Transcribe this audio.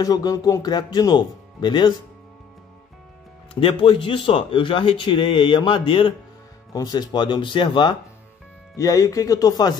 Jogando concreto de novo, beleza? Depois disso, ó, eu já retirei aí a madeira, como vocês podem observar. E aí o que que eu tô fazendo?